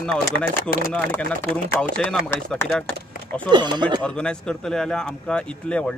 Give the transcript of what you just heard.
Organise करूंक ना आनी केन्ना करूंक पावचेय ना म्हाका दिसता, कित्याक असो टोर्नामेंट ऑर्गनायज करतले जाल्यार आमकां इतले व्हडले.